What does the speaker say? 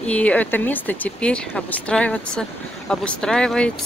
И это место теперь обустраивается.